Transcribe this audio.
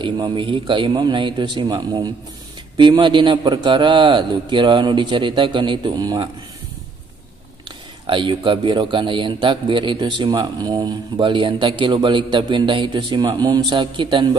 Imamihi ka imamna itu si makmum. Pima dina perkara dzukira anu dicaritakeun itu emak. Ayu kabiro kana yen takbir itu si makmum, balian takilu balik tapindah itu si makmum sakitan.